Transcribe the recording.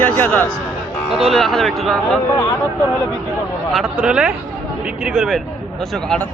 86,000। কত হলে রাখা যাবে একটু জানান তো? 78 হলে বিক্রি করবো। 78 হলে বিক্রি করবেন। দর্শক, 78।